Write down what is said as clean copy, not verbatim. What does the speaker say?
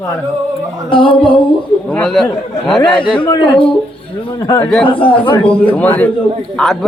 हाव भाऊ. रुमाल द्या. हा, अजय. भाऊ. अजय. असं असं बोंबलत रुमाल दे. नको जाऊ. आत.